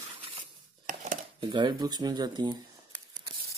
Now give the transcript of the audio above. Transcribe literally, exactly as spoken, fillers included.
Guide books मिल जाती हैं।